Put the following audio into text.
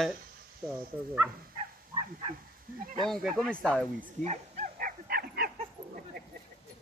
Ciao, tesoro. Comunque, come sta Whisky?